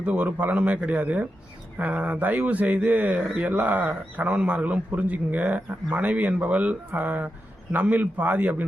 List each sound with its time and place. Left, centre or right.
0.0 s a man's voice: right